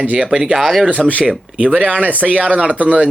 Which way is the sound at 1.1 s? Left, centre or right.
Right.